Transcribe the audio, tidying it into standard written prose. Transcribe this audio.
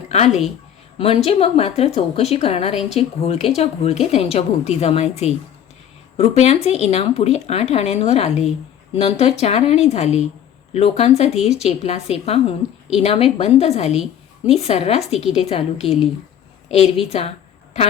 आले म्हणजे मग मात्र चौकशी करणाऱ्यांचे घोळकेच्या घोळके त्यांच्या भोवती जमायचे. रुपयांचे इनाम पुढे 8 आण्यांवर आले, नंतर 4 आणे झाले. लोकांचा धीर चेपलासे पाहून इनामे बंद झाली नि सर्रास तिकिटे चालू केली. एरवीचा.